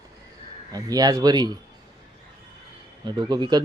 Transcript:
आणि ही आज बरी. डोकं विकत.